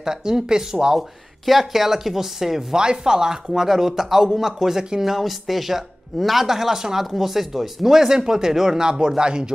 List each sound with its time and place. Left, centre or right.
0.0 s speech: centre
1.4 s speech: centre
2.7 s speech: right